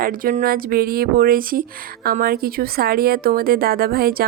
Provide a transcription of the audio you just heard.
তার জন্য আজ বেরিয়ে পড়েছি। আমার কিছু শাড়ি আর তোমাদের দাদাভাইয়ের।